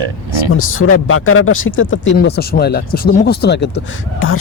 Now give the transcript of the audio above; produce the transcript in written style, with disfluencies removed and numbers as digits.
মানে সূরা বাকারাটা শিখতে তার 3 বছর সময় লাগতো, শুধু মুখস্থ না কিন্তু তার।